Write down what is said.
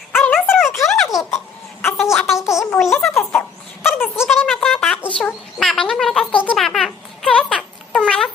Arnav sir ओळखायला लागलेत, असंही आता इथे बोललं जात असतं. तर दुसरीकडे मात्र आता इशू बाबांना म्हणत असते की बाबा, खरंच ना तुम्हाला.